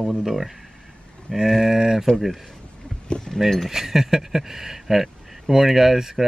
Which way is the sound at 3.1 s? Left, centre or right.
Left.